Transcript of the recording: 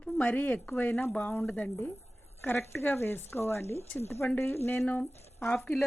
మరీ ఎక్కువైనా బాగుండదండి, కరెక్ట్గా వేసుకోవాలి. చింతపండు నేను హాఫ్ కిలో.